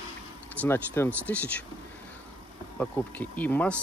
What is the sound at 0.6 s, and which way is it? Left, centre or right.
Speech, centre.